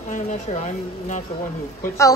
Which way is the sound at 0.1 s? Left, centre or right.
Left.